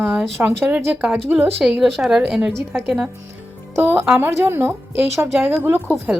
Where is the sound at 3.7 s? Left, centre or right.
Right.